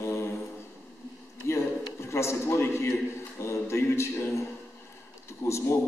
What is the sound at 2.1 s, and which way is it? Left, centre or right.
A man's voice, left.